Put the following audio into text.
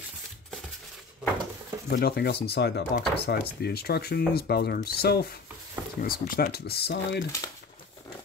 But nothing else inside that box besides the instructions, Bowser himself. So I'm going to scooch that to the side.